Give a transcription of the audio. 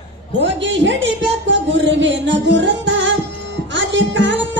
ಹೋಗಿ ಹಿಡಿಬೇಕು ಗುರುವಿನ ಗುರುತ, ಅಲ್ಲಿ ಕಾಣ್ತ.